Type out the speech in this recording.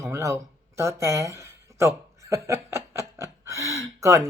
ของเราตอแตตก ก่อน